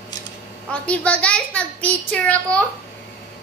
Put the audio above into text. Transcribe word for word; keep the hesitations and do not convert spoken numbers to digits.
O, diba guys, nag-picture ako?